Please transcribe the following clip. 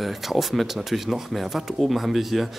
Kaufen mit natürlich noch mehr Watt. Oben haben wir hier